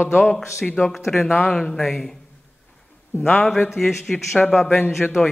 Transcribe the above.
Ortodoksji doktrynalnej, nawet jeśli trzeba będzie do